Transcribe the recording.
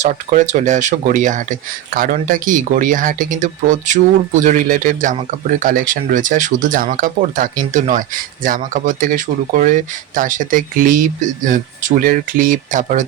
চট করে চলে আসো গড়িয়াহাটে। কারণটা কি, গড়িয়াহাটে কিন্তু প্রচুর পুজো রিলেটেড জামা কাপড়ের কালেকশন রয়েছে। আর শুধু জামা কাপড় তা কিন্তু নয়, জামা কাপড় থেকে শুরু করে তার সাথে ক্লিপ, চুলের ক্লিপ, তারপর।